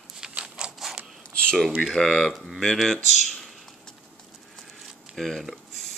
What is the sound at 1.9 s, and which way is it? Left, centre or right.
Speech, centre.